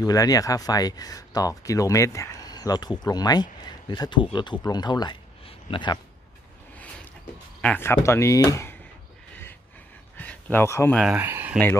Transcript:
แล้วเนี่ยค่าไฟต่อกิโลเมตรเนี่ยเราถูกลงไหมหรือถ้าถูกเราถูกลงเท่าไหร่ นะครับ อ่ะครับตอนนี้ เราเข้ามาในร